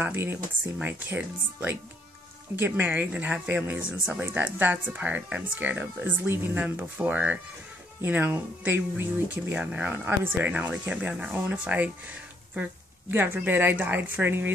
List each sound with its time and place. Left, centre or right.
0.0 s speech: right; by 4.3 s centre
4.3 s speech: right
13.1 s speech: right